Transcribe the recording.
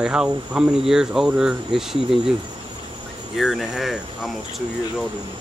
Like how many years older is she than you? Like a year and a half, almost 2 years older than me.